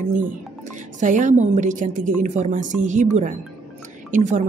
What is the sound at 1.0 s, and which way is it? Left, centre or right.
A woman's voice, right.